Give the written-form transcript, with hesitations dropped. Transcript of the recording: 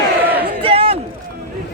문재인.